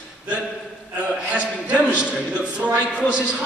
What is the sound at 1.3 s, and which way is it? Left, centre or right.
A man's voice, right.